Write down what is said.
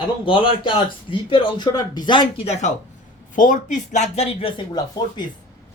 এবং গলার কাজ, স্লিপের অংশটার ডিজাইন কি দেখাও। 4 piece luxury dress এগুলা, 4 পিস।